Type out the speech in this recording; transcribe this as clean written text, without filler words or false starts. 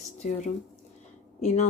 İstiyorum. İnan.